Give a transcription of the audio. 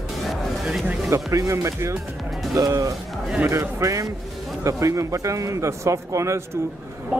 The premium material, the material frame, the premium button, the soft corners to